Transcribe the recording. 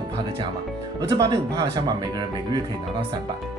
的加码，而这8.5%的加码，每个人每个月可以拿到300。